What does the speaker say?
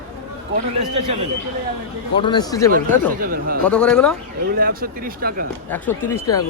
Cotton stretchable. Cotton stretchable, তাই তো? Stretchable, হ্যাঁ। কত করে এগুলো? এগুলো 130 টাকা। 130 টাকা।